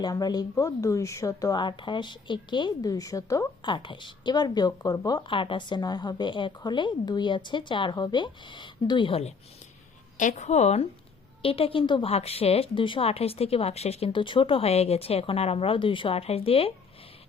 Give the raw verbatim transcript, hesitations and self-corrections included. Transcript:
আমরা লিখব দুইশত আঠাশ একে দুইশত আঠাশ। এবার বিয়োগ করব, আট আছে নয় হবে এক হলে, দুই আছে চার হবে দুই হলে। এখন এটা কিন্তু ভাগশেষ দুইশো আঠাশ থেকে ভাগশেষ কিন্তু ছোট হয়ে গেছে। এখন আর আমরাও দুইশো আঠাশ দিয়ে।